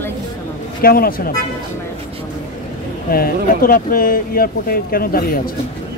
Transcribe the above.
কেমন আছেন আপনি? এত রাত্রে এয়ারপোর্টে কেন দাঁড়িয়ে আছেন?